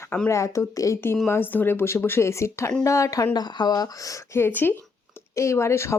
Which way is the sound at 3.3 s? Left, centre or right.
Left.